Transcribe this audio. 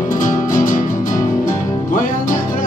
Moja.